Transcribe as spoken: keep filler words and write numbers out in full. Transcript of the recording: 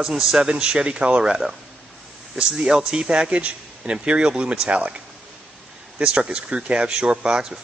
Seven Chevy Colorado. This is the L T package in Imperial Blue Metallic. This truck is crew cab short box with